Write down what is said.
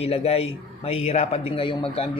Ilagay. Mahihirapan din kayong magkambyo.